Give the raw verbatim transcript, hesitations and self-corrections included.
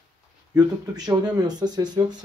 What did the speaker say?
YouTube'da bir şey oynamıyorsa, ses yoksa.